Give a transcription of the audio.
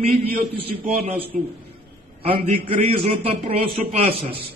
Ήλιο της εικόνας του. Αντικρίζω τα πρόσωπά σας.